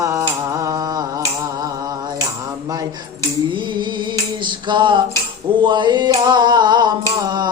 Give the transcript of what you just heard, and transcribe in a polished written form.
আমায় বিষ খাওয়াইয়া।